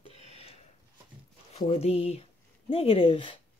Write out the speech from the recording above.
For the negative